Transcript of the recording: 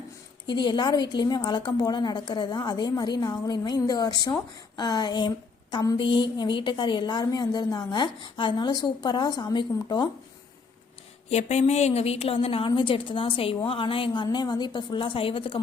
இது எல்லார் வீட்லேயுமே வழக்கம் போல் நடக்கிறது தான். அதே மாதிரி நாங்களும் இனிமேல் இந்த வருஷம் என் தம்பி, என் வீட்டுக்கார் எல்லாருமே வந்திருந்தாங்க. அதனால சூப்பராக சாமி கும்பிட்டோம். எப்பயுமே எங்கள் வீட்டில் வந்து நான்வெஜ் எடுத்து தான் செய்வோம். ஆனால் எங்கள் அண்ணன் வந்து இப்போ ஃபுல்லாக சைவத்துக்கு.